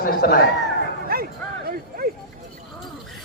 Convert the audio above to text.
ఇస్తున్నాయి.